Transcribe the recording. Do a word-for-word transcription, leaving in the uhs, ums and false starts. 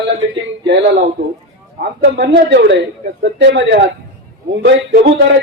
Meeting घ्यायला लावतो. आमचं म्हणणंच एवढं आहे की सत्तेमध्ये आहात, मुंबईत कबुतरा.